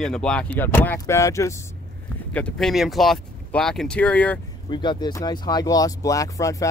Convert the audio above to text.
In the black, you got black badges, you got the premium cloth black interior. We've got this nice high gloss black front.